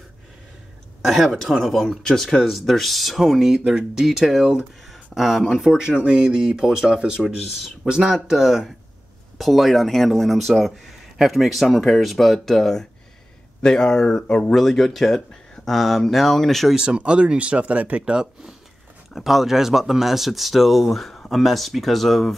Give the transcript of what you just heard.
I have a ton of them just because they're so neat. They're detailed. Unfortunately, the post office was not polite on handling them, so I have to make some repairs, but they are a really good kit. Now I'm going to show you some other new stuff that I picked up. I apologize about the mess. It's still a mess because of